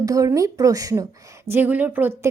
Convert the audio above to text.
ধর্মী প্রশ্ন, যেগুলোর প্রত্যেক।